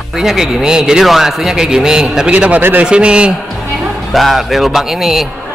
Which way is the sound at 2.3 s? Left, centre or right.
Right.